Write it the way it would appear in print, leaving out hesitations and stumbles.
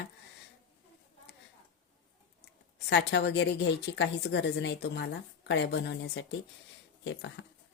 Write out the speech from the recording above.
साचा वगैरे घ्यायची काहीच गरज नाही तुम्हाला कळ्या बनवण्यासाठी. हे पहा.